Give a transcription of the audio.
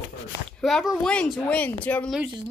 Whoever wins, wins. Whoever loses,